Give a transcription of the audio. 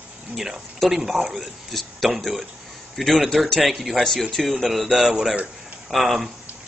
You know, don't even bother with it. Just don't do it. If you're doing a dirt tank, you do high CO2, da da da da, whatever.